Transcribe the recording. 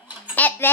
Evet.